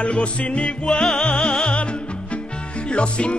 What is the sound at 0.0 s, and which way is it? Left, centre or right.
Music, left.